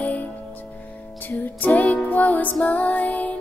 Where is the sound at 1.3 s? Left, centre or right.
Left.